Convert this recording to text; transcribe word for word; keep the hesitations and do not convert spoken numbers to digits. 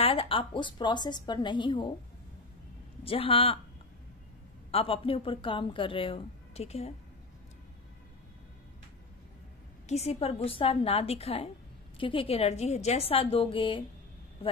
शायद आप उस प्रोसेस पर नहीं हो जहां आप अपने ऊपर काम कर रहे हो, ठीक है। किसी पर गुस्सा ना दिखाएं, क्योंकि एक एनर्जी है, जैसा दोगे।